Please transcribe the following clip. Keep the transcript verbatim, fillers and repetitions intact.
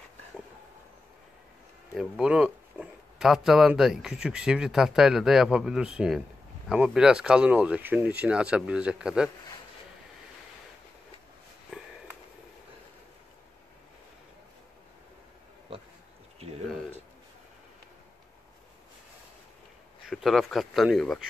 E bunu tahtalan da küçük sivri tahtayla da yapabilirsin yani. Ama biraz kalın olacak. Şunun içini açabilecek kadar. Bak giriyor değil mi? Şu taraf katlanıyor bak.